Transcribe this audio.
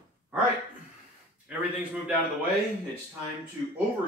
All right, everything's moved out of the way. It's time to over